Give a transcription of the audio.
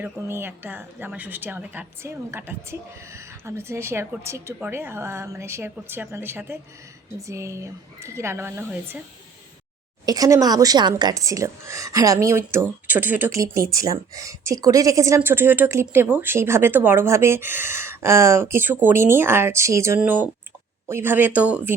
এরকমই একটা জামাই ষষ্ঠী আমাদের কাটছে এবং কাটাচ্ছি। আপনাদের সাথে শেয়ার করছি একটু পরে, মানে শেয়ার করছি আপনাদের সাথে যে কী কী রান্নাবান্না হয়েছে। এখানে মা বসে আম কাটছিল আর আমি ওই তো ছোটো ছোটো ক্লিপ নিচ্ছিলাম। ঠিক করে রেখেছিলাম ছোটো ছোটো ক্লিপ নেব, সেইভাবে তো বড়োভাবে কিছু করিনি, আর সেই জন্য ওইভাবে তো।